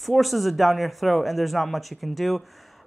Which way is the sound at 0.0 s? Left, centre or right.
Centre.